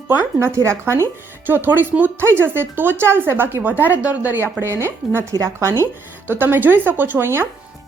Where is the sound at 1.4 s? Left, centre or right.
Right.